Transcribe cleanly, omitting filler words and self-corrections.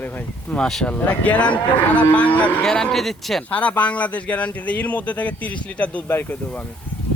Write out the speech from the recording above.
ভাই। মাশাআল্লাহ, গ্যারান্টি সারা বাংলাদেশ গ্যারান্টি দিচ্ছেন, সারা বাংলাদেশ গ্যারান্টি। এর মধ্যে থেকে 30 লিটার দুধ বাইর করে দেবো আমি।